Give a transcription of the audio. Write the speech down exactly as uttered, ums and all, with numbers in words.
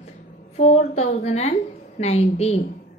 Four thousand and nineteen.